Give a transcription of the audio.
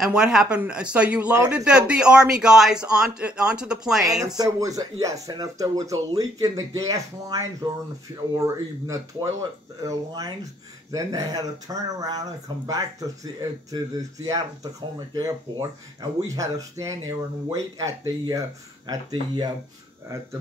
And what happened? So you loaded the Army guys onto the planes. And if there was, yes, and if there was a leak in the gas lines or even the toilet lines, then they had to turn around and come back to the Seattle Tacoma Airport, and we had to stand there and wait at the